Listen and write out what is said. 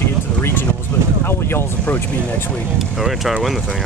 To get to the regionals, but how will y'all's approach be next week? We're going to try to win the thing.